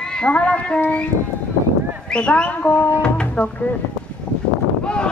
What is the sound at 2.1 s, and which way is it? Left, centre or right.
Speech, centre.